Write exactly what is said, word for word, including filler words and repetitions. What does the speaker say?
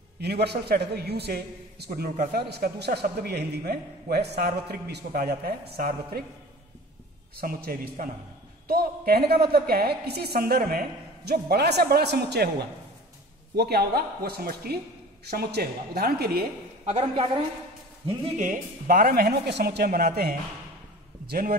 Universal set है तो you से इसको डिनोट करता है, और इसका दूसरा शब्द भी है हिंदी में, वो है सार्वत्रिक भी इसको कहा जाता है, सार्वत्रिक समुच्चय भी इसका नाम है। तो कहने का मतलब क्या है, किसी संदर्भ में जो बड़ा सा बड़ा समुच्चय होगा वो क्या होगा, वो समष्टि समुच्चय होगा। उदाहरण के लिए अगर हम क्या करें, हिंदी के बारह महीनों के समुच्चय बनाते हैं, जनवरी।